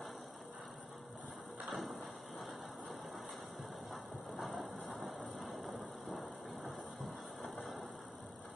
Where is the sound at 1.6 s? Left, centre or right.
Centre.